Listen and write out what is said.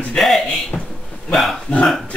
Today, well, not